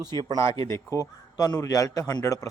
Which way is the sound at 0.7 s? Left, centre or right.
Left.